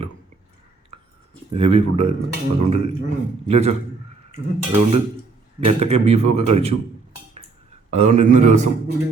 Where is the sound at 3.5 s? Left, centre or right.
Centre.